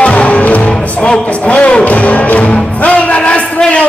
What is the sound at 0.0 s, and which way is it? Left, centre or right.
Music, left.